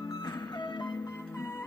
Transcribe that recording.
(no speech)